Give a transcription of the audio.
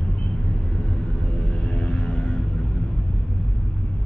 (no speech)